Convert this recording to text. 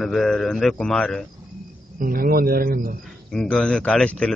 பேர் வந்து குமார். எங்கே வந்து இறங்குந்தோம்? இங்கே வந்து காலேஜ் தெருவில்.